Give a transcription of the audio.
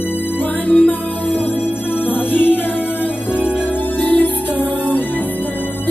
One more mojito. Let's go.